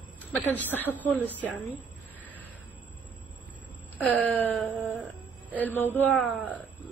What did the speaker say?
ما كانش صح خالص يعني. الموضوع.